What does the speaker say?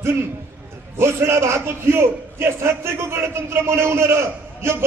जुन घोषणा भएको थियो त्यहाँ साँच्चैको गणतन्त्र मनाउन र यो।